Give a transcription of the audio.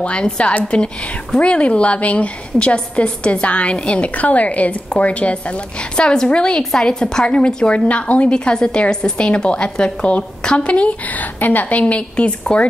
One. So I've been really loving just this design, and the color is gorgeous. I love it. So I was really excited to partner with Jordyn, not only because that they're a sustainable, ethical company and that they make these